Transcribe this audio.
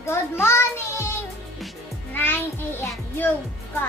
Good morning! 9 a.m. You got.